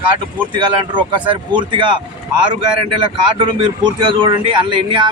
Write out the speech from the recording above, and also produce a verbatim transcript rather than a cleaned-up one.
Card పూర్తిగా అంటారు. ఒక్కసారి పూర్తిగా ఆరు గ్యారంటీల కార్డును మీరు పూర్తిగా చూడండి. అందులో ఎన్ని.